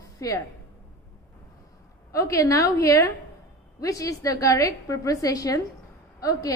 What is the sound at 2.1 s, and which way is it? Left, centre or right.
A woman's voice, left.